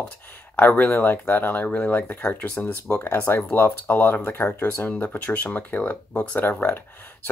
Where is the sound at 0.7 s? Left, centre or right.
Left.